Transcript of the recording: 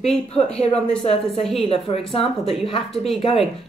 Be put here on this earth as a healer, for example, that you have to be going